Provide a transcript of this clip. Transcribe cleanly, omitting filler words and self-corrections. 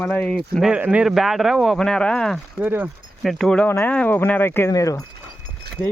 మళ్ళీ. మీరు బ్యాటరా ఓపెనరా? ఎవరు? మీరు టూ డౌనా ఓపెనర్ ఎక్కేది మీరు?